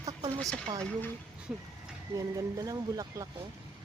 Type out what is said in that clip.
Takpan mo sa payong. Yan, ganda ng bulaklak oh.